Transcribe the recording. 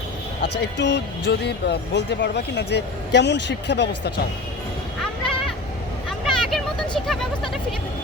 আচ্ছা, একটু যদি বলতে পারবা কি না যে কেমন শিক্ষা ব্যবস্থা চাও? আমরা আগের মতন শিক্ষা ব্যবস্থাটা ফিরে পেতে।